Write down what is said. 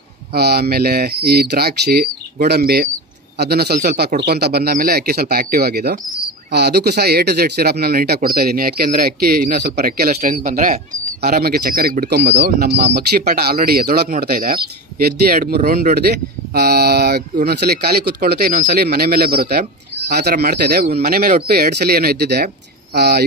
ಆಮೇಲೆ ಈ ದ್ರಾಕ್ಷಿ, ಗೋಡಂಬಿ ಅದನ್ನು ಸ್ವಲ್ಪ ಸ್ವಲ್ಪ ಕೊಡ್ಕೊತ ಬಂದ ಮೇಲೆ ಅಕ್ಕಿ ಸ್ವಲ್ಪ ಆ್ಯಕ್ಟಿವ್ ಆಗಿದ್ದು. ಅದಕ್ಕೂ ಸಹ A to Z ಸಿರಪ್ನಲ್ಲಿ ನೀಟಾಗಿ ಕೊಡ್ತಾಯಿದ್ದೀನಿ. ಯಾಕೆಂದರೆ ಅಕ್ಕಿ ಇನ್ನೂ ಸ್ವಲ್ಪ ರೆಕ್ಕೆಲ್ಲ ಸ್ಟ್ರೆಂತ್ ಬಂದರೆ ಆರಾಮಾಗಿ ಚಕ್ಕರಿಗೆ ಬಿಡ್ಕೊಬೋದು. ನಮ್ಮ ಮಕ್ಷಿ ಪಾಠ ಆಲ್ರೆಡಿ ಎದ್ದೊಳಕ್ಕೆ ನೋಡ್ತಾ ಇದೆ. ಎದ್ದು 2-3 ರೌಂಡ್ ಹೊಡೆದು ಒಂದೊಂದ್ಸಲಿ ಖಾಲಿ ಕುತ್ಕೊಳ್ಳುತ್ತೆ, ಇನ್ನೊಂದ್ಸಲಿ ಮನೆ ಮೇಲೆ ಬರುತ್ತೆ. ಆ ಥರ ಮಾಡ್ತಾಯಿದೆ. ಮನೆ ಮೇಲೆ ಒಟ್ಟು 2 ಸಲ ಏನೋ ಎದ್ದಿದೆ.